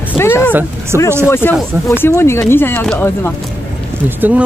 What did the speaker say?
是不想生，不是，我先问你个，你想要个儿子吗？你生了。